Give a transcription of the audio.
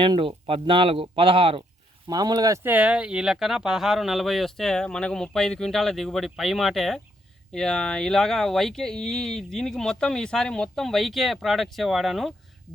12, 14, 16. మామూలుగా వస్తే ఈ లెక్కన 1640 వస్తే మనకు 35 క్వింటాల దిగుబడి పై మాటే. ఇలాగా వైకే ఈ దీనికి మొత్తం ఈసారి మొత్తం వైకే ప్రోడక్ట్సే వాడాను.